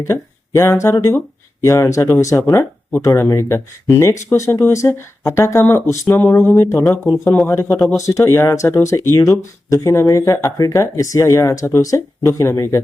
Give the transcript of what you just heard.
ইয়াৰ আনচাৰটো দিব। ইয়াৰ আনচাৰটো হৈছে আপোনাৰ উত্তৰ আমেৰিকা। নেক্সট কুৱেশ্যনটো হৈছে, আটাকামা উষ্ণ মৰুভূমিৰ তলৰ কোনখন মহাদেশত অৱস্থিত? ইয়াৰ আনচাৰটো হৈছে ইউৰোপ, দক্ষিণ আমেৰিকা, আফ্ৰিকা, এছিয়া। ইয়াৰ আনচাৰটো হৈছে দক্ষিণ আমেৰিকা।